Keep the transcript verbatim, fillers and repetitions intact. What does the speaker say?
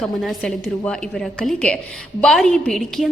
ಗಮನ ಸೆಳೆದಿರುವ ಇವರ ಕಲೆಗೆ ಭಾರೀ ಬೇಡಿಕೆ.